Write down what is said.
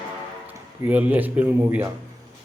Purely experience മൂവിയാണ്.